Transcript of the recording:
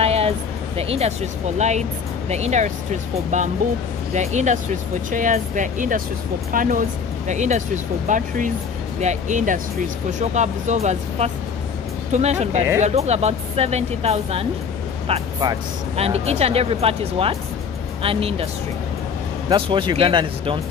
Tires, the industries for lights, the industries for bamboo, the industries for chairs, the industries for panels, the industries for batteries, the industries for shock absorbers. First to mention, but we are talking about 70,000 parts. Parts. And each and every part is what? An industry. That's what Ugandans don't.